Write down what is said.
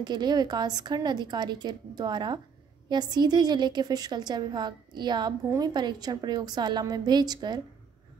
के लिए विकासखंड अधिकारी के द्वारा या सीधे जिले के फिश कल्चर विभाग या भूमि परीक्षण प्रयोगशाला में भेजकर।